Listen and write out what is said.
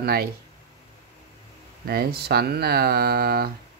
Này. Đấy, xoắn.